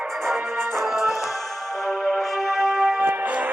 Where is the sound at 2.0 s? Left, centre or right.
Centre.